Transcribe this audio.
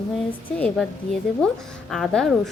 হয়ে এসছে। এবার দিয়ে দেব আদা রসুন।